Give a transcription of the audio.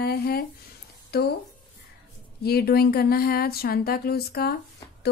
है। तो ये ड्राइंग करना है आज सांता क्लॉज का। तो।